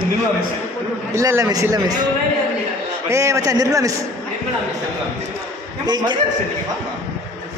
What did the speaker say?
ಇಲ್ಲ ಇಲ್ಲ ಮಿಸ್, ಇಲ್ಲ ಮಿಸ್. ಏ ಮಚ್ಚ, ನಿರ್ಮಲಾ ಮಿಸ್.